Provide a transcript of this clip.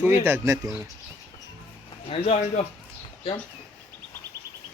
સુવિધા જ નથી અહીંયા. અહીં જો, અહીં જો. કેમ?